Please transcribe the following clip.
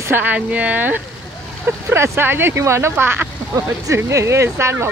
Perasaannya gimana, Pak? Cengengesan.